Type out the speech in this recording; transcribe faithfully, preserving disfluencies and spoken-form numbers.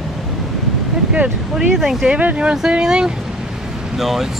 Good, good. What do you think, David? You wanna say anything? No, it's